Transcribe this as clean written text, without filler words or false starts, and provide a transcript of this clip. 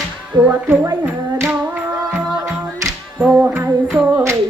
อวดถ้วยเหอน้อง โบให้โซย